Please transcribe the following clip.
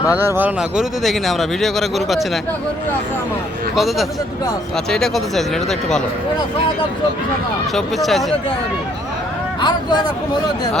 বাজার ভালো না, গরু তো দেখি না আমরা, ভিডিও করে গরু পাচ্ছি না। কত চাচ্ছে? আচ্ছা, এটা কত চাইছেন? এটা তো একটু ভালো। 24 চাইছে। আর 2000 কম হলেও।